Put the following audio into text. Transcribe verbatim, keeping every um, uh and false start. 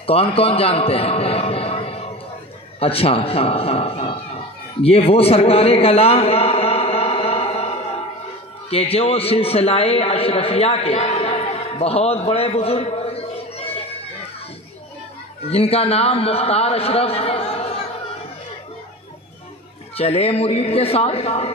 कौन कौन जानते हैं? अच्छा, ये वो सरकारे कला के जो सिलसिलाए अशरफिया के बहुत बड़े बुजुर्ग, जिनका नाम मुख्तार अशरफ, चले मुरीद के साथ।